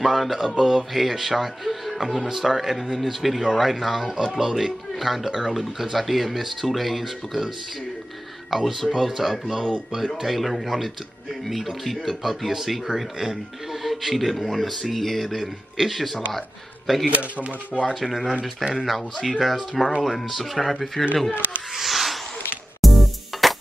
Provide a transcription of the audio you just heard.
Mind the above headshot. I'm gonna start editing this video right now, upload it kind of early because I did miss 2 days because I was supposed to upload, but Taylor wanted me to keep the puppy a secret and she didn't want to see it, and it's just a lot. Thank you guys so much for watching and understanding. I will see you guys tomorrow, and subscribe if you're new.